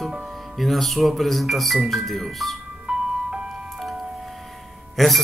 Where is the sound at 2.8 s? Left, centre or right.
Centre.